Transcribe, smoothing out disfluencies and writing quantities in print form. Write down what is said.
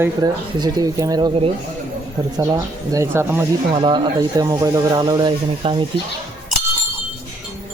इकडं CCTV camera वगैरे. तर चला, जायचं आता मध्ये. तुम्हाला आता इथं मोबाईल वगैरे अलाउड आहे की नाही काय माहिती.